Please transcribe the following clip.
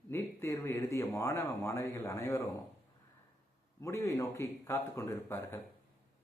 NEET தேர்வு எழுதிய மாணவ மாணவிகள் அனைவரும் முடிவை நோக்கி காத்து கொண்டிருப்பார்கள்.